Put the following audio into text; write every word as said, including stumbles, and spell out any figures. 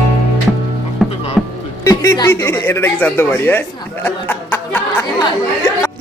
এটা নাকি শ্রাদ্ধ বাড়ি? হ্যাঁ।